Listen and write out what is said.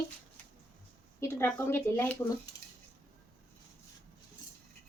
इथून ड्राप करून घेतलेले आहे पूर्ण.